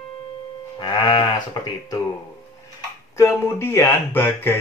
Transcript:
Nah, seperti itu. Kemudian bagaimana